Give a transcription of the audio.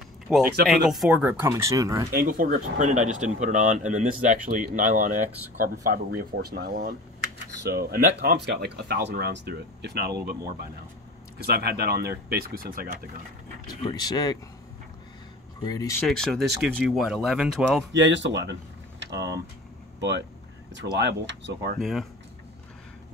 Well, angled foregrip coming soon, right? Angled foregrip's printed, I just didn't put it on. And then this is actually Nylon X, carbon fiber reinforced nylon. So, and that comp's got like 1,000 rounds through it, if not a little bit more by now. Because I've had that on there basically since I got the gun. It's pretty sick. Pretty sick. So this gives you what, 11, 12? Yeah, just 11. But it's reliable so far. Yeah.